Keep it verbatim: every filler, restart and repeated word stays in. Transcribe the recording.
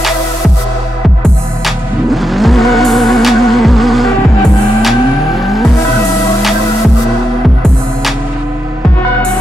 (no speech)